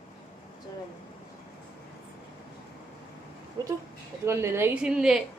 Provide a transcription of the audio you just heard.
చూడండి. అదిగోండి లెగిసింది.